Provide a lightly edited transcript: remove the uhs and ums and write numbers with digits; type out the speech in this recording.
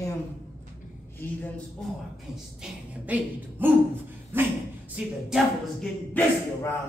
Them heathens, oh, I can't stand them. They need to move. Man, see, the devil is getting busy around.